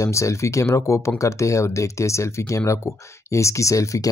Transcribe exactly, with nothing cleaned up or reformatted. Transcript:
हम selfie camera को open करते हैं और देखते हैं सेल्फी कैमरा को। ये इसकी सेल्फी।